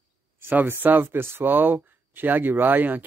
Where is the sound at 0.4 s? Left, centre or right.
Right.